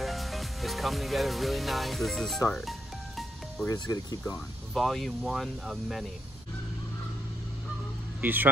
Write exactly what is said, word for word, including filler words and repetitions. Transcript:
It's coming together really nice. This is the start. We're just gonna keep going. Volume one of many. He's trying.